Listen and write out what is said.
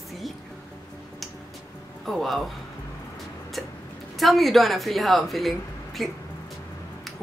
See? Oh wow. Tell me you don't wanna feel how I'm feeling. Please.